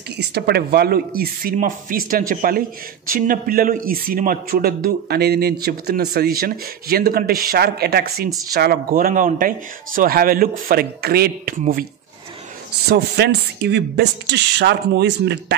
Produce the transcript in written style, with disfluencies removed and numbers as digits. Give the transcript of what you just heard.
ఇష్టపడే వాళ్ళు ఈ సినిమా ఫీస్ట్ అని చెప్పాలి. చిన్న పిల్లలు ఈ సినిమా చూడొద్దు అనేది నేను చెబుతున్న సజెషన్, ఎందుకంటే shark attack scenes చాలా ఘోరంగా ఉంటాయి. So have a look for a great movie. So friends, ఇవి best shark movies. మీరు.